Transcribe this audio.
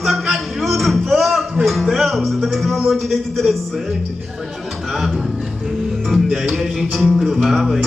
Tocar junto um pouco, então. Você também tem uma mão direita interessante, a gente pode juntar. E aí a gente groovava.